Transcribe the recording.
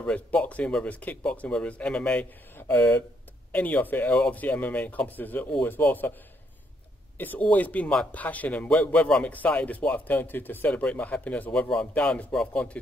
It's boxing, whether it's kickboxing, whether it's MMA, any of it. Obviously MMA encompasses it all as well. So it's always been my passion, and whether I'm excited is what I've turned to to celebrate my happiness, or whether I'm down is where I've gone to.